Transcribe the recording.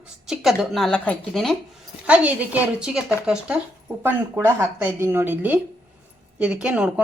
ಚಿಕ್ಕದು 4 ಹಾಕಿದ್ದೀನಿ. ಹಾಗೆ ಇದಕ್ಕೆ ರುಚಿಗೆ ತಕ್ಕಷ್ಟು ಉಪ್ಪನ್ನು ಕೂಡ ಹಾಕ್ತಾಯಿದ್ದೀನಿ ನೋಡಿ ಇಲ್ಲಿ. ಇದಕ್ಕೆ ನೋಡ್ಕೊಂಡು.